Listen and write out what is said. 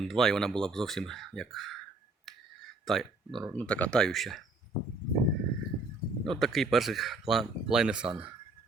Два, і вона була б зовсім як ну, така тающа. От такий персик Плайнесан.